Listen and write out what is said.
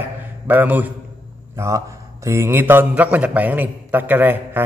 330. Đó, thì nghe tên rất là Nhật Bản anh em, Takara ha.